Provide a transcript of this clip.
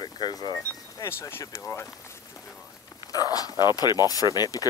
It covert. Yes, it should be alright. I'll put him off for a minute because.